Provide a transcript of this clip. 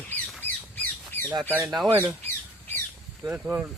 એટલે અત્યારે ના હોય ને તો એને થોડો.